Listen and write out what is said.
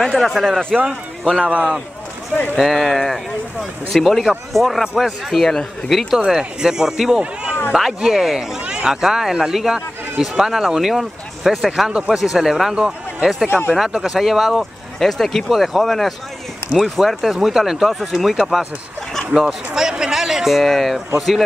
La celebración con la simbólica porra pues y el grito de Deportivo Valle acá en la Liga Hispana La Unión, festejando pues y celebrando este campeonato que se ha llevado este equipo de jóvenes muy fuertes, muy talentosos y muy capaces, los que posiblemente.